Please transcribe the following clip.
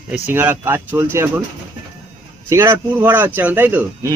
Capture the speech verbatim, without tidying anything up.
এই সিঙ্গারা কাজ চলছে এখন, সিঙ্গারার পুর ভরা হচ্ছে এখন, তাই তো?